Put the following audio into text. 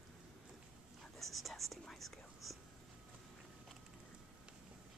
Now this is testing my skills.